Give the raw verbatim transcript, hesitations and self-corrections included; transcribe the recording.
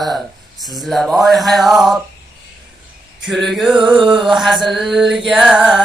Sizla boy hayot kulgu hazilga.